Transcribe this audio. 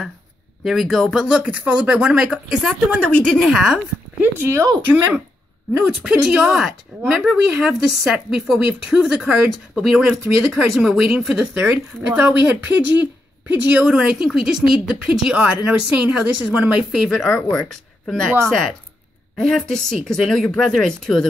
There we go. But look, it's followed by one of my... Is that the one that we didn't have? Pidgeot. Do you remember? No, it's Pidgeot. Remember we have the set before. We have two of the cards, but we don't have three of the cards, and we're waiting for the third. I thought we had Pidgeotto, and I think we just need the Pidgeot. And I was saying how this is one of my favorite artworks from that set. I have to see, because I know your brother has two of them.